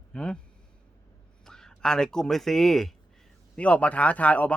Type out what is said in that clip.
อ่านในกลุ่มเลยสิ นี่ออกมาท้าทายออกมา